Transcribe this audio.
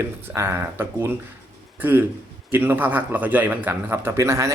ตระกูล คือกินลงพักๆแล้วก็ย่อยเหมือนกันนะครับถ้าเป็นอาหาร